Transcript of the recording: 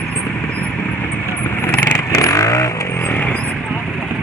(no speech)